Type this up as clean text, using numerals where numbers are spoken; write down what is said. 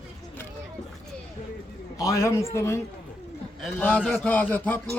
Ayhan Usta'nın taze taze tatlı.